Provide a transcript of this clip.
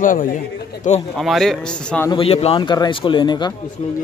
भैया तो हमारे सानू भैया प्लान कर रहे हैं इसको लेने का। इसमें।